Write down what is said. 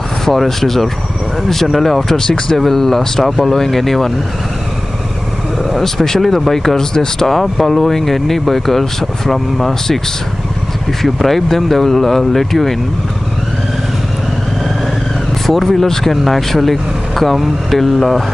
Forest Reserve. Generally after 6 they will stop allowing anyone, especially the bikers. They stop allowing any bikers from 6. If you bribe them, they will let you in. Four-wheelers can actually come till